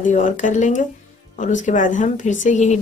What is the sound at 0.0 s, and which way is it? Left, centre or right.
A woman's voice, left.